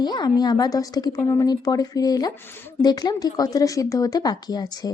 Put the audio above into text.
আমি আবার 10 থেকে 15 মিনিট পরে ফিরে এলাম, দেখলাম ঠিক কতটা সিদ্ধ হতে বাকি আছে।